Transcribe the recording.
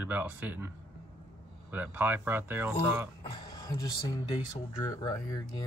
About fitting with that pipe right there on top. I just seen diesel drip right here again.